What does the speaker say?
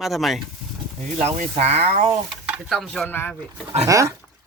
มาทำไม เราไม่สาว พี่ต้อมชวนมาพี่ ฮะ